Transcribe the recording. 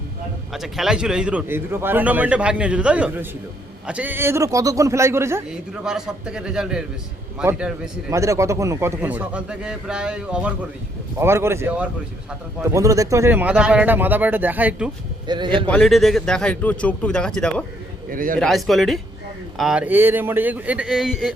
আচ্ছা, খেলাই ছিল এই দুটো? এই দুটো পায়রা। টুর্নামেন্টে ভাগ নিয়েছিল, তাই তো? এই দুটো ছিল। আচ্ছা, এই দুটো কতক্ষণ ফ্লাই করেছে? এই দুটো পায়রা সব থেকে রেজাল্ট এর বেশি, মাদিটার বেশি result। মাদিরা কতক্ষণ কতক্ষণ উড়ে? এই সকাল থেকে প্রায় ওভার করে দিয়েছিল। ওভার করেছে? ওভার করেছিল 7টার পর। তো বন্ধুরা, দেখতে পাচ্ছেন এই মাদা পায়রাটা দেখা একটু, এর এর কোয়ালিটি দেখা একটু, চোখ টুক দেখাচ্ছি, দেখো। এর এর আইস কোয়ালিটি। আর এর মানে এটা এই।